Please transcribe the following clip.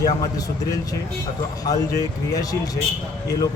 આમાંથી સુધરેલ છે અથવા હાલ જે ક્રિયાશીલ છે એ લોકો.